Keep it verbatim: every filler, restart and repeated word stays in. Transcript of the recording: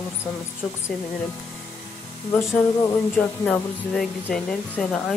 Olursanız çok sevinirim. Başarılı oyuncu Alp Navruz ve güzeller güzeli.